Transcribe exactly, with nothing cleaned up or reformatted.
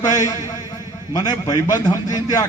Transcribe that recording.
ભાઈ મને ભાઈબંધ સમજીને જે.